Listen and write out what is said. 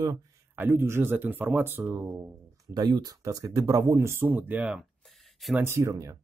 а люди уже за эту информацию дают, так сказать, добровольную сумму для финансирования.